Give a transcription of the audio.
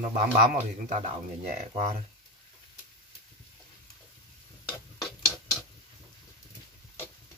Nó bám bám vào thì chúng ta đảo nhẹ nhẹ qua thôi.